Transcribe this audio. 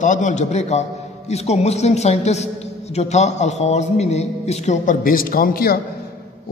दूँ अलजबरे का, इसको मुस्लिम साइंटिस्ट जो था अल ख्वारज़मी ने इसके ऊपर बेस्ड काम किया।